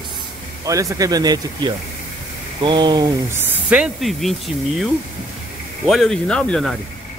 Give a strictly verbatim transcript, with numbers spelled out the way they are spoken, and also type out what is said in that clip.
Olha essa caminhonete aqui, ó. Com cento e vinte mil. Óleo original, milionário?